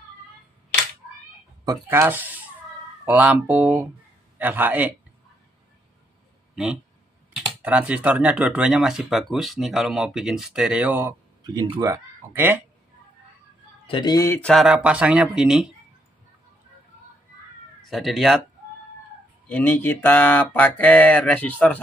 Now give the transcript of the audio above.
Bekas lampu LHE. Nih, transistornya dua-duanya masih bagus. Nih kalau mau bikin stereo bikin dua. Oke. Jadi cara pasangnya begini. Bisa dilihat. Ini kita pakai resistor.